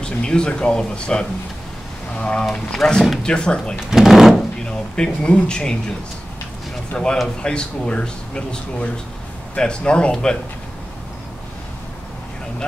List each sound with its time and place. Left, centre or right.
0.0 s speech: centre
2.8 s speech: centre
3.9 s speech: centre
4.6 s speech: centre
6.9 s speech: left